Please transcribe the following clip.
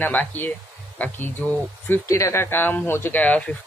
बाकी है। बाकी जो 50 टका काम हो चुका है और 50।